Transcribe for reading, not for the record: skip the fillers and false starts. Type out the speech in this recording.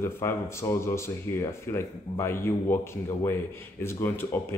The Five of Swords also here, I feel like by you walking away is going to open.